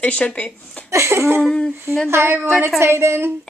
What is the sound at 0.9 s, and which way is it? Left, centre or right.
A woman's voice, right.